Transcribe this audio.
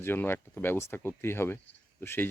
জন্য একটা তো ব্যবস্থা করতেই হবে। তো সেই।